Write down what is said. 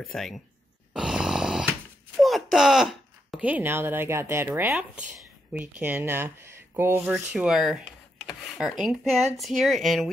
Thing. What the? Okay, now that I got that wrapped, we can go over to our ink pads here, and